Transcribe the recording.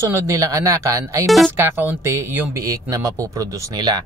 Sunod nilang anakan ay mas kakaunti yung biik na mapuproduce nila.